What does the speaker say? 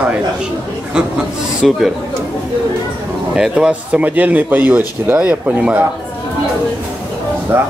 Супер. Это у вас самодельные поилочки, да, я понимаю? Да.